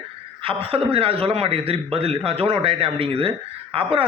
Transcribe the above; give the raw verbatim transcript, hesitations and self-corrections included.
அப்போ வந்து பார்த்தீங்கன்னா அது சொல்ல மாட்டேங்குது திருப்பி பதில், நான் ஜோன் அவுட் ஆகிட்டேன் அப்படிங்குது. அப்புறம்.